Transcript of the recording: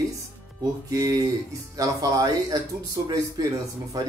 Porque ela fala, é tudo sobre a esperança, não faria.